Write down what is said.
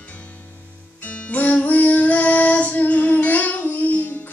When we laugh and when we